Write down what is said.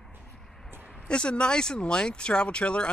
It's a nice and length travel trailer.